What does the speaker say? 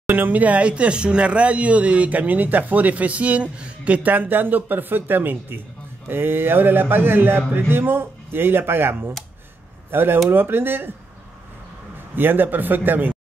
Bueno, mira, esta es una radio de camioneta Ford F100 que está andando perfectamente. Ahora la prendemos y ahí la apagamos. Ahora la vuelvo a prender y anda perfectamente.